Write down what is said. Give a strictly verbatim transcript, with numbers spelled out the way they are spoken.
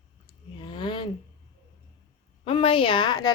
Yan. Mamaya,